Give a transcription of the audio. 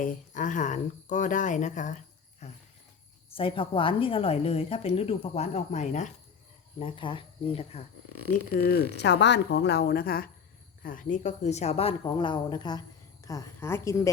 อาหารก็ได้นะคะค่ะ ใส่ผักหวานยิ่งอร่อยเลย ถ้าเป็นฤดูผักหวานออกใหม่นะ คะ นี่แหละค่ะ นี่คือชาวบ้านของเรานะคะ ค่ะ นี่ก็คือชาวบ้านของเรานะคะค่ะ หากินแบบ